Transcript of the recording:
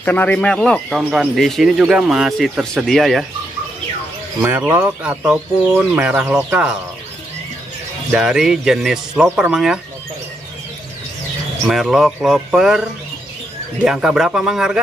Kenari merlok kawan-kawan, di sini juga masih tersedia ya. Merlok ataupun merah lokal dari jenis loper Mang ya. Merlok loper di angka berapa Mang harga?